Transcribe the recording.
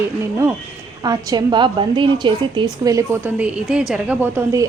నిన్ను ఆ చెంబ బందీని చేసి తీసుకువెళ్ళిపోతుంది, ఇదే జరగబోతోంది.